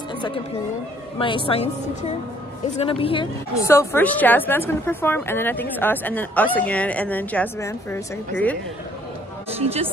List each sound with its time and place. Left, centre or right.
1.1 s a woman's voice: centre
9.6 s speech: right